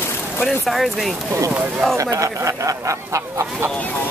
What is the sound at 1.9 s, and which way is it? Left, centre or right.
Speech, right.